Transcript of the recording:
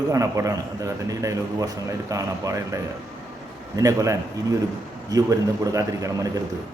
കാണാപ്പാടാണ് അദ്ദേഹത്തിന്റെ ഈ ഡയലോഗ്. വർഷങ്ങളായിട്ട് കാണാപ്പാടായ ഡയലോഗ്. നിന്നെ കൊല്ലാൻ ഇനിയൊരു ജീവപര്യന്തം കൂടെ കാത്തിരിക്കണം മനക്കരുത്ത്.